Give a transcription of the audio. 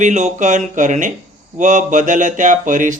करणे व बदलत्या.